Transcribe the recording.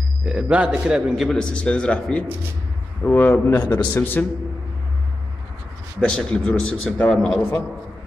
بعد كده بنجيب القصيص اللي نزرع فيه وبنحضر السمسم. ده شكل بذور السمسم طبعا معروفة.